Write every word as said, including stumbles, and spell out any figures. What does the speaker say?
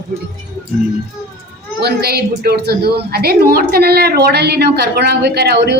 ಬಿಡಿ. ಹ್ಮ್. ಒಂದ್ ಕೈ ಬಿಟ್ಟು ಓಡ್ಸೋದು, ಅದೇ ನೋಡ್ತಾನಲ್ಲ ರೋಡಲ್ಲಿ ನಾವು ಕರ್ಕೊಂಡು ಹೋಗ್ಬೇಕಾದ್ರೆ ಅವ್ರು.